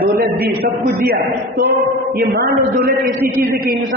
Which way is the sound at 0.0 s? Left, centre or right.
Right.